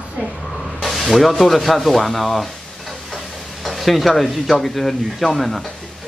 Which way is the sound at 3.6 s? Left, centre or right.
Centre.